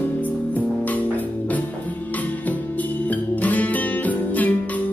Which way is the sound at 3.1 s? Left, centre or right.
Left.